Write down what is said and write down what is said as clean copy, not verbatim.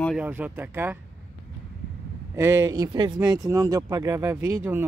Memorial JK. Infelizmente não deu para gravar vídeo.